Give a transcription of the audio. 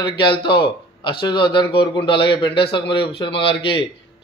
ఆరోగ్యాలతో అశ్వవర్ధన్ కోరుకుంటూ అలాగే పెంటేశ్వర మరియు శర్మ గారికి.